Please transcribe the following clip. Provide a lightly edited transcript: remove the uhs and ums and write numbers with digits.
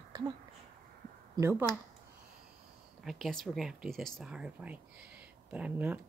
Come on. No ball. I guess we're going to have to do this the hard way. But I'm not.